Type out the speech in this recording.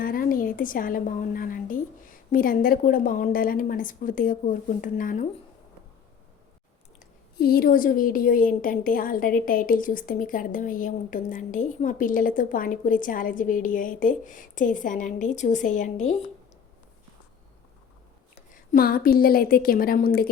నేనైతే చాలా బాగున్నానండి. మీరందరూ కూడా బాగుండాలని మనస్ఫూర్తిగా కోరుకుంటున్నాను. ఈరోజు వీడియో ఏంటంటే ఆల్రెడీ టైటిల్ చూస్తే మీకు అర్థమయ్యే ఉంటుందండి. మా పిల్లలతో పానీపూరి ఛాలెంజ్ వీడియో అయితే చేశానండి, చూసేయండి. మా పిల్లలైతే కెమెరా ముందుకు.